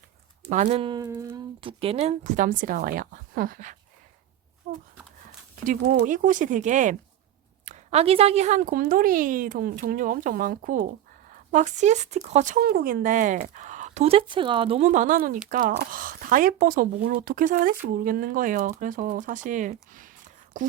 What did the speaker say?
많은 두께는 부담스러워요. 그리고 이곳이 되게 아기자기한 곰돌이 종류가 엄청 많고 막 CS 스티커가 천국인데 도대체가 너무 많아 놓으니까 다 예뻐서 뭘 어떻게 사야 될지 모르겠는 거예요. 그래서 사실.